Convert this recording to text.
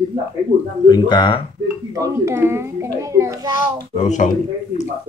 Canh cá. Canh cá, cái này là rau. Rau sống.